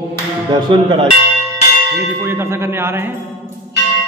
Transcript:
दर्शन करा। ये देखो, ये दर्शन करने आ रहे हैं।